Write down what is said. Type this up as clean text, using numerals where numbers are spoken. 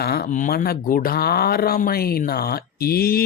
మన గుడారమైన ఈ